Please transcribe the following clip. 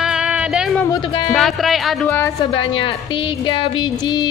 Dan membutuhkan baterai A2 sebanyak 3 biji.